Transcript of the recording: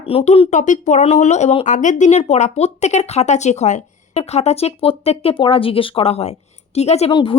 নতুন টপিক পড়ানো হলো এবং আগের দিনের পড়া প্রত্যেকের খাতা চেক হয়, খাতা চেক প্রত্যেককে পড়া জিজ্ঞেস করা হয়, ঠিক আছে? এবং ভুল।